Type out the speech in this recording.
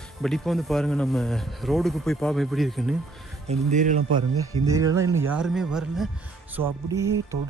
But இப்போ வந்து பாருங்கள், நம்ம ரோடுக்கு போய் பார்ப்போம் எப்படி இருக்குன்னு. இந்த ஏரியாலாம் பாருங்கள், இந்த ஏரியாலாம் இன்னும் யாருமே வரல. ஸோ அப்படியே.